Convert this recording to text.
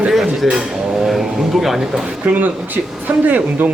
게 이제 운동이 아닐까. 그러면은 혹시 3대 운동